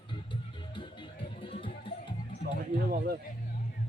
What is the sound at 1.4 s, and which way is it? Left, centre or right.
Music, left.